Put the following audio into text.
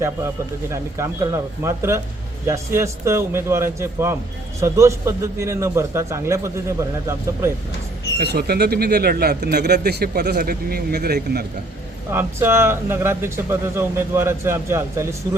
त्या पद्धतीने आम्ही काम करणार आहोत. मात्र जास्तीत जास्त उमेदवारांचे फॉर्म सदोष पद्धतीने न भरता चांगल्या पद्धतीने भरण्याचा आमचा प्रयत्न असेल. तर स्वतंत्र तुम्ही जर लढला तर नगराध्यक्ष पदासाठी तुम्ही उमेदवार हे करणार का? आमचा नगराध्यक्ष पदाचा उमेदवाराच्या आमच्या हालचाली सुरू.